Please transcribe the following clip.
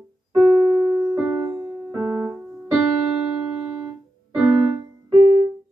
(no speech)